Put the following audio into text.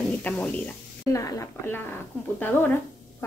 Molida. La computadora.